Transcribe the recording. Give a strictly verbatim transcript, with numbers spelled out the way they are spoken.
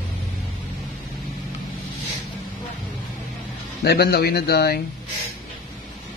Day banlawin na day.